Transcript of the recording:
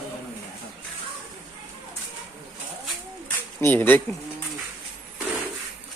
นี่เด็ก